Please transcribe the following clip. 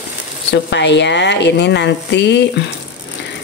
Supaya ini nanti.